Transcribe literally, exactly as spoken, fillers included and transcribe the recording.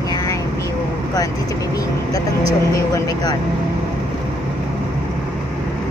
ง่ายวิวก่อนที่จะไปวิ่งก็ต้องชมวิวกันไปก่อน